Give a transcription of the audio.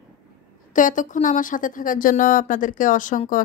তো এতক্ষণ আমার সাথে থাকার জন্য আপনাদেরকে অসংখ্য।